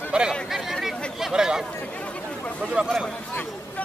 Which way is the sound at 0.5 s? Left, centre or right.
Centre.